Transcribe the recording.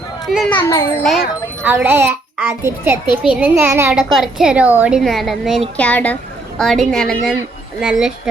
പിന്നെ നമ്മൾ അവിടെ തിരിച്ചെത്തി. പിന്നെ ഞാൻ അവിടെ കുറച്ച് നേരം ഓടി നടന്ന്, എനിക്കവിടെ ഓടി നടന്ന് നല്ല ഇഷ്ടം.